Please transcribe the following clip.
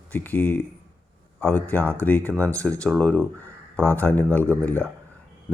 വ്യക്തിക്ക് ആ വ്യക്തി ആഗ്രഹിക്കുന്നതനുസരിച്ചുള്ളൊരു പ്രാധാന്യം നൽകുന്നില്ല.